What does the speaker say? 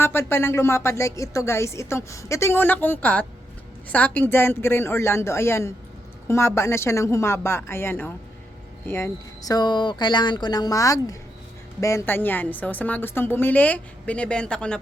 Lumapad pa ng lumapad like ito, guys. Ito yung una kong cut sa aking Giant Green Orlando. Ayan. Humaba na siya ng humaba. Ayan, oh. Ayan. So, kailangan ko nang magbenta niyan. So, sa mga gustong bumili, binebenta ko na.